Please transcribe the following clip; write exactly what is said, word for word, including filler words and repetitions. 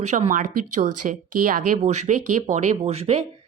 সব মারপিট চলছে, কে আগে বসবে কে পরে বসবে।